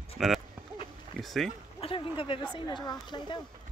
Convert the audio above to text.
You see? I don't think I've ever seen a giraffe lay down.